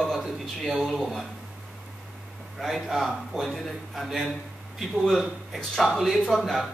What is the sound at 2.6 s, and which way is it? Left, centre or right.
A man's voice, centre.